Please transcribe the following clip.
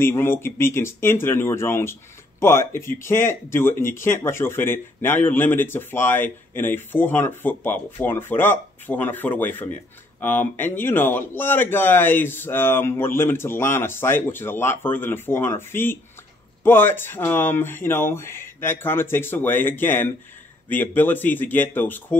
The Romotow beacons into their newer drones. But if you can't do it and you can't retrofit it, now you're limited to fly in a 400-foot bubble, 400 foot up, 400 foot away from you. And you know, a lot of guys were limited to the line of sight, which is a lot further than 400 feet. But, you know, that kind of takes away, again, the ability to get those cool